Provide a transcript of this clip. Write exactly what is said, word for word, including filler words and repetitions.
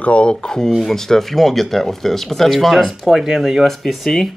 All cool and stuff. You won't get that with this, but that's so you've fine. Just plugged in the U S B C.